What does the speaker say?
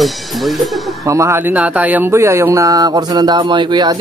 Boy, mamahalin na ata yan boy, yung na kurso ng dama kay Kuya Adi.